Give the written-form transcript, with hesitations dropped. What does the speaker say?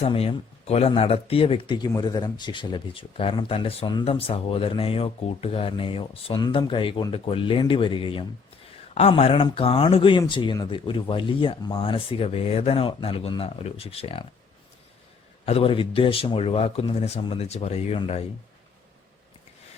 സമയം കൊല നടത്തിയ വ്യക്തിക്കും ഒരു തരം ശിക്ഷ ലഭിച്ചു. കാരണം തന്റെ സ്വന്തം സഹോദരനെയോ കൂട്ടുകാരനെയോ സ്വന്തം കൈകൊണ്ട് കൊല്ലേണ്ടി വരികയും ആ മരണം കാണുകയും ചെയ്യുന്നത് ഒരു വലിയ മാനസിക വേദന നൽകുന്ന ഒരു ശിക്ഷയാണ്. അതുപോലെ വിദ്വേഷം ഒഴിവാക്കുന്നതിനെ സംബന്ധിച്ച് പറയുകയുണ്ടായി.